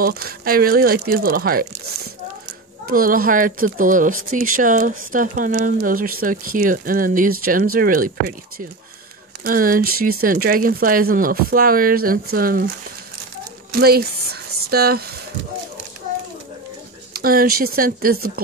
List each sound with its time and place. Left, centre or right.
0.0 s speech: right
2.9 s speech: right
13.7 s speech: right
17.1 s speech: right